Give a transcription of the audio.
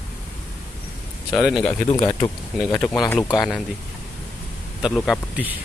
Soalnya nggak gitu gaduk, nek gaduk malah luka nanti, terluka pedih.